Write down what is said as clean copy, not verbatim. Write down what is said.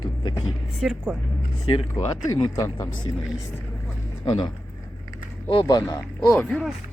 Тут такі. Сірко. Сірко, а той мутант там сіно їсть. Воно. Обана. О, вірус.